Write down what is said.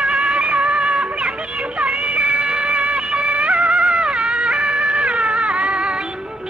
លោកអ្នកមានគុណណាយ។